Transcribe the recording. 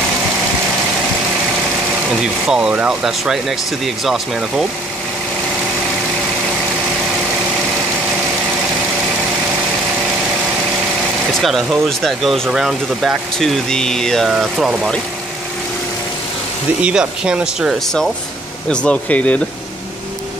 And if you follow it out, that's right next to the exhaust manifold. It's got a hose that goes around to the back to the throttle body. The evap canister itself is located